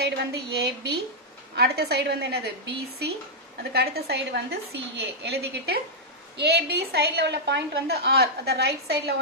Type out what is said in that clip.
Side வந்து AB, அடுத்த side வந்து என்னது பிசி, அதுக்கு அடுத்த சைடு வந்து சிஏ எழுதிக்கிட்டு ஏபி சைடில் உள்ள பாயிண்ட் வந்து ஆர், அந்த ரைட் சைடில்.